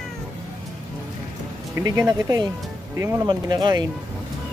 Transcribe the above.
Binigyan na kita eh. Hindi mo naman kinakain.